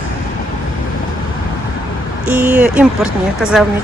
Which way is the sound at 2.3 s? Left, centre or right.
Centre.